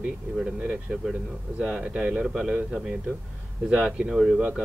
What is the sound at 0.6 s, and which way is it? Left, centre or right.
Speech, right.